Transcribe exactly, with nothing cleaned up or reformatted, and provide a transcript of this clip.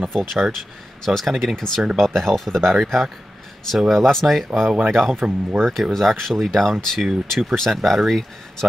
A full charge. So I was kind of getting concerned about the health of the battery pack. So uh, last night uh, when I got home from work, it was actually down to two percent battery. So